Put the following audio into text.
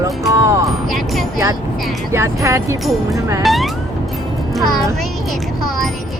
แล้วก็ ยัดเข้าไป ยัด อีกสาม ยัดแค่ที่พุงใช่ไหม พอไม่เห็นพอเลยเนี่ย